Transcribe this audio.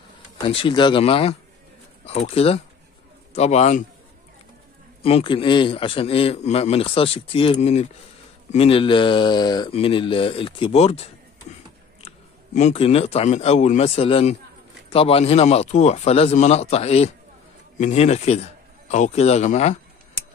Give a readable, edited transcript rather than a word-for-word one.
هنشيل ده يا جماعة اهو كده. طبعا ممكن إيه عشان إيه ما نخسرش كتير من ال keyboard. ممكن نقطع من أول مثلا، طبعا هنا مقطوع فلازم أنا اقطع إيه من هنا كده اهو كده يا جماعة.